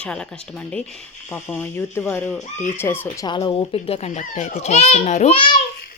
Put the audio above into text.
చాలా కష్టమండి. పాపం యూత్ వారు, టీచర్స్ చాలా ఓపికగా కండక్ట్ అయితే చేస్తున్నారు.